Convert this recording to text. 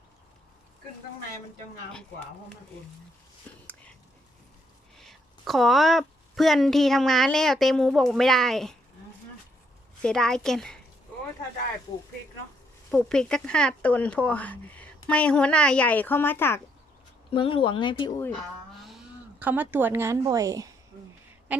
ขึ้นข้างในมันจะงามกว่าเพราะมันอุ่น ขอเพื่อนที่ทำงานแล้วเตหมูบอกไม่ได้ เสียดายแกน โอ้ยถ้าได้ปลูกพริกเนาะ ปลูกพริกสักห้าต้นพอ ไม่หัวหน้าใหญ่เข้ามาจากเมืองหลวงไงพี่อุ้ย เขามาตรวจงานบ่อย อืม อัน